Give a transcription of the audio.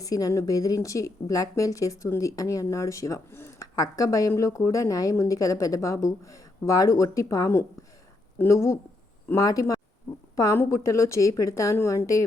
నన్ను బెదిరించి బ్లాక్మెయిల్ చేస్తుంది అని అన్నాడు శివ. అక్క భయంలో కూడా న్యాయం ఉంది కదా పెదబాబు. వాడు ఒట్టి పాము. నువ్వు మాటి పాము పుట్టలో చేయి పెడతాను అంటే.